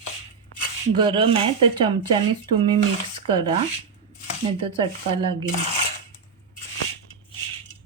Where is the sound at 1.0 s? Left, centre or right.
Centre.